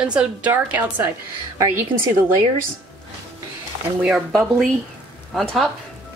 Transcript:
And so dark outside. All right, you can see the layers, and we are bubbly on top.